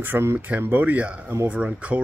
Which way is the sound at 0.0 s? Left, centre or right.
Right.